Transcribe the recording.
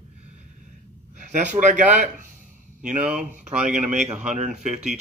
That's what I got. You know, probably going to make 150,